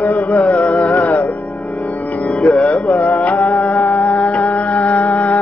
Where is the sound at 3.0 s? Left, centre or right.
Left.